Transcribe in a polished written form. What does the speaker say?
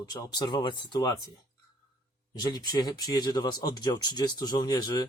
Trzeba obserwować sytuację. Jeżeli przyjedzie do was oddział 30 żołnierzy,